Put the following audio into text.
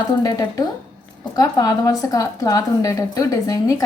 ఉండేటట్టు, ఒక పాదవలస క్లాత్ ఉండేటట్టు డిజైన్ని.